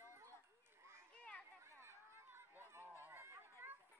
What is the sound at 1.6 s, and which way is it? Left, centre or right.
Chatter, right.